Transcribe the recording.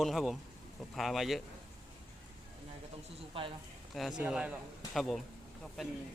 คนครับผมพามาเยอะ ยังไงก็ต้องสู้ๆไปเนาะ ไม่มี สู้ อะไรหรอก ครับผม ก็เป็น